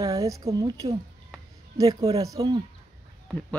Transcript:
Agradezco mucho de corazón.